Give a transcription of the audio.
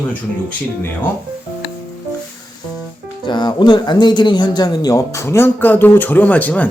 주는 욕실이네요. 자, 오늘 안내해드린 현장은요, 분양가도 저렴하지만